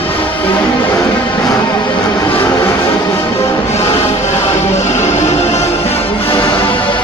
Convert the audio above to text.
The year 2011.